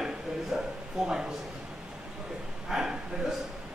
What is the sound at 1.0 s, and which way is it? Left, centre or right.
Speech, centre.